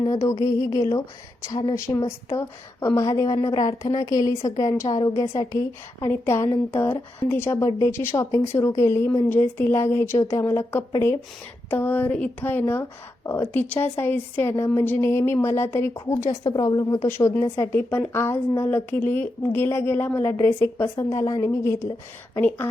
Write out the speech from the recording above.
न दोघेही गेलो. छान अशी मस्त महादेवांना प्रार्थना केली सगळ्यांच्या आरोग्यासाठी आणि त्यानंतर तिच्या बड्डेची शॉपिंग सुरू केली. म्हणजेच तिला घ्यायचे होते आम्हाला कपडे. तर इथं आहे ना, तिच्या साईजचे आहे ना, म्हणजे नेहमी मला तरी खूप जास्त प्रॉब्लेम होतो शोधण्यासाठी, पण आज ना लकीली गेल्या गेल्या मला ड्रेस एक पसंत आला आणि मी घेतलं. आणि.